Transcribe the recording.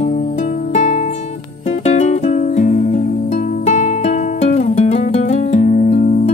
(no speech)